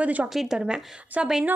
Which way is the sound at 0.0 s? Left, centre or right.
Right.